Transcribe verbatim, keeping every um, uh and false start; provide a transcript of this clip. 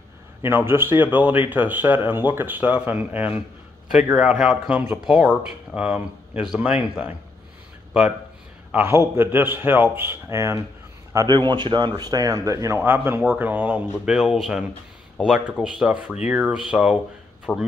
You know, just the ability to sit and look at stuff and, and figure out how it comes apart um, is the main thing. But I hope that this helps, and I do want you to understand that, you know, I've been working on automobiles and electrical stuff for years, so for